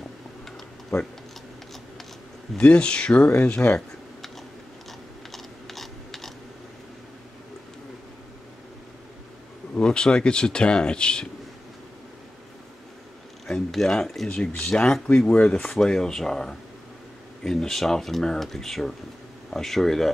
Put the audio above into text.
But this sure as heck looks like it's attached, and that is exactly where the flails are in the South American serpent. I'll show you that.